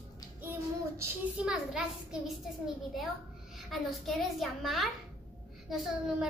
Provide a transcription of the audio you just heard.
Y muchísimas gracias que viste mi video. A nos quieres llamar, nuestro número.